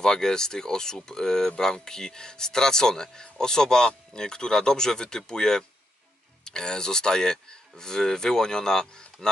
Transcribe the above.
Uwagę z tych osób bramki stracone. Osoba, która dobrze wytypuje, zostaje wyłoniona.